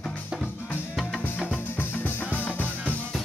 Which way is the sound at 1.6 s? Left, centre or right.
Left.